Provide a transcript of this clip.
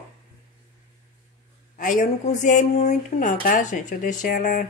Aí eu não cozinhei muito não, tá, gente? Eu deixei ela.